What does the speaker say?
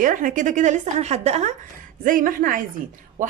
إحنا كده كده لسه هنحدقها زي ما إحنا عايزين.